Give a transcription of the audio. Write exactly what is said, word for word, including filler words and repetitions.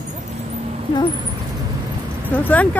No? So, saan ka?